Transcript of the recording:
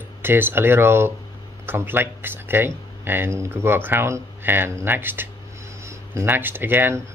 It is a little complex, okay, and Google account, and next, next again.